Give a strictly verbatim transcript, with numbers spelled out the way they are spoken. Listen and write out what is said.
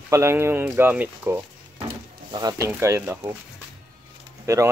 Pa lang yung gamit ko. Nakatingkayad ako. Pero